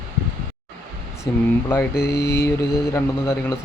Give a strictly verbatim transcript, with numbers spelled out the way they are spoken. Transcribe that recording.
സിമ്പിളായിട്ട് ഈ ഒരു രണ്ട് മൂന്ന് കാര്യങ്ങൾ.